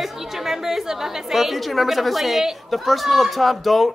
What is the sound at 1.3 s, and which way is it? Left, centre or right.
Speech, centre.